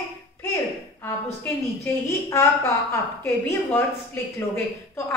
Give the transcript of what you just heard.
फिर आप उसके नीचे ही अ का आपके भी वर्ड्स लिख लोगे। तो।